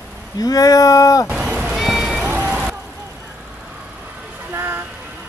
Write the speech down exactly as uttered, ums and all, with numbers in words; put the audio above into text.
유혜야.